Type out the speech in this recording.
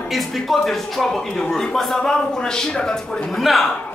It's because there's trouble in the world. Ni kwa sababu kuna shida katika ulimwengu. Now,